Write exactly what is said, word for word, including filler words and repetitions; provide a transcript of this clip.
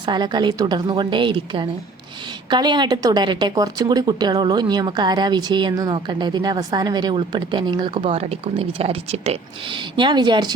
മസാല കളി തുടർന്നുകൊണ്ടേ ഇരിക്കുകയാണ്. കളി അങ്ങോട്ട് തുടരട്ടെ, കുറച്ചും കൂടി കുട്ടികളുള്ളൂ. ഇനി നമുക്ക് ആരാ വിജയി എന്ന് നോക്കണ്ടേ. ഇതിന്റെ അവസാനം വരെ ഉൾപ്പെടുത്തിയാൽ നിങ്ങൾക്ക് ബോറടിക്കുമെന്ന് വിചാരിച്ചിട്ട് ഞാൻ വിചാരിച്ചു.